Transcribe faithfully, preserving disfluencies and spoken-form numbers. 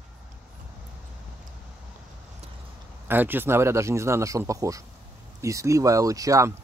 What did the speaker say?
А я, честно говоря, даже не знаю, на что он похож. И слива, и алыча.